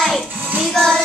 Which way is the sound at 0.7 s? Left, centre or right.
Centre.